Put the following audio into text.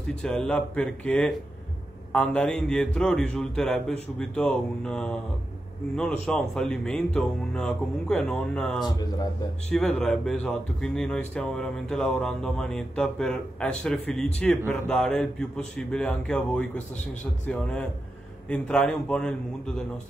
Asticella, perché andare indietro risulterebbe subito un, non lo so, un fallimento, un comunque non Si vedrebbe. Si vedrebbe, esatto. Quindi noi stiamo veramente lavorando a manetta per essere felici e per dare il più possibile anche a voi questa sensazione, entrare un po' nel mood del nostro.